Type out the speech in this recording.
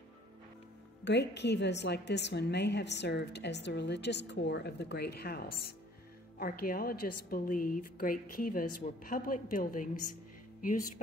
Great kivas like this one may have served as the religious core of the Great House. Archaeologists believe great kivas were public buildings used by